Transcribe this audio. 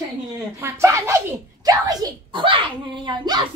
站开去，走回去，快！要。